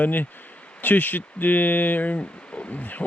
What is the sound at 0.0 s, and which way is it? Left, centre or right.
Speech, left.